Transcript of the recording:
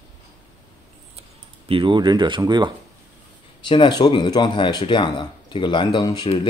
比如忍者神龟吧。现在手柄的状态是这样的，这个蓝灯是。